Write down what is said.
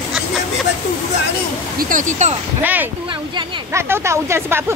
Ini ambil batu juga ni. Cita, cita. Hey. Batu kan hujan kan? Nak tahu tak hujan sebab apa?